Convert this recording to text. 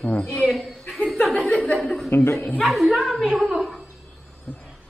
Yan lang, may ano.